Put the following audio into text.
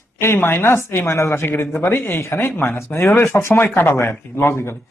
এই মাইনাস এই মাইনাস রাশি কেটে দিতে পারি, এইখানে মাইনাস, মানে এইভাবে সবসময় কাটা যায় আর কি লজিক্যালি।